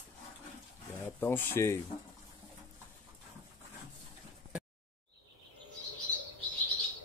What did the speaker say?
Já estão cheios.